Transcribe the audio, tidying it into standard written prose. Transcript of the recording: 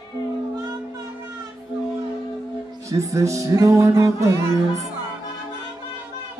She says she don't want nobody else.